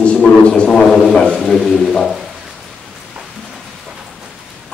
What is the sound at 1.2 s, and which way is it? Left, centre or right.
Speech, centre.